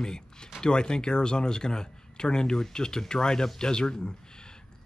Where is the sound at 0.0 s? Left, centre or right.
Left.